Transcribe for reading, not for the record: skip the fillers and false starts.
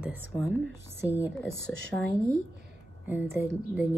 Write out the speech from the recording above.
This one, seeing it as so shiny, and then the